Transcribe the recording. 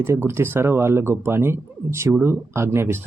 అయితే గుర్తిస్తారో వాళ్ళే గొప్ప అని శివుడు ఆజ్ఞాపిస్తాడు.